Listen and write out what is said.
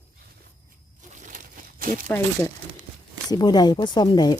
เก็บไปก็สิบ่ได้เพราะซ้ำใด